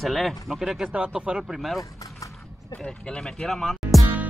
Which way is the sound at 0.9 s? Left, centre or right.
Centre.